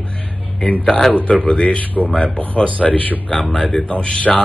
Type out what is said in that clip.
Entire Uttar Pradesh को मैं बहुत सारी शुभकामनाएं देता हूं।